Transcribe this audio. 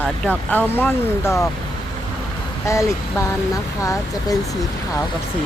ดอกอัลมอนด์ดอก แอริกบานนะคะ จะเป็นสีขาวกับสี